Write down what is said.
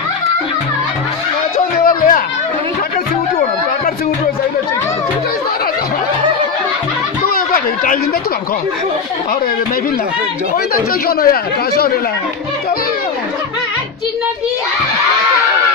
ང་ཚོ་ནི་བ་ལེ་ཡ། ཀ་ཀར་སི་འུ་ཏུ་ར་ཀ་ཀར་སི་འུ་ཏུ་ཟ་ཡིན་ན་ཅིག་ཅིག་ཅིག་ས་ར་ས། ཏོ་ཡ་ཀ་གི་ཏ་ལིན་ད་ཏུ་གམ་ཁོ། ཨ་རེ་རེ་མེ་ཕིན་ལ། ཨོ་ད་ཅོ་ཁྱོ་ན་ཡ་ཀ་ཤོ་རེ་ལ།